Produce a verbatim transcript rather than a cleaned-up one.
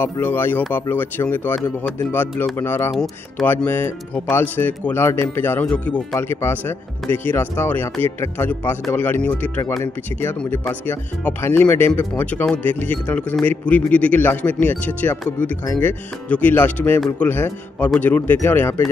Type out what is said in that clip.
आप लोग I hope आप लोग अच्छे होंगे। तो आज मैं बहुत दिन बाद ब्लॉग बना रहा हूँ। तो आज मैं भोपाल से कोलार डैम पे जा रहा हूँ, जो कि भोपाल के पास है। तो देखिए रास्ता, और यहाँ पे ये ट्रक था जो पास डबल गाड़ी नहीं होती, ट्रक वाले ने पीछे किया तो मुझे पास किया और फाइनली मैं डैम पे पहुँच चुका हूँ। देख लीजिए कितना लोकेशन, मेरी पूरी वीडियो देखिए, लास्ट में इतनी अच्छे अच्छे आपको व्यू दिखाएंगे जो कि लास्ट में बिल्कुल है, और वो ज़रूर देखें। और यहाँ पे।